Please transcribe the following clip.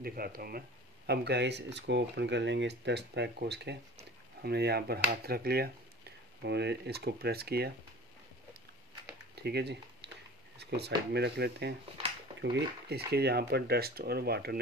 दिखाता हूँ मैं। अब गाइस इसको ओपन कर लेंगे इस डस्ट पैक को। उसके हमने यहाँ पर हाथ रख लिया और इसको प्रेस किया, ठीक है जी। इसको साइड में रख लेते हैं क्योंकि इसके यहाँ पर डस्ट और वाटर।